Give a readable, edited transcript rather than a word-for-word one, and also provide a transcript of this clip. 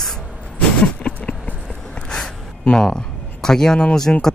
まあ、鍵穴の潤滑。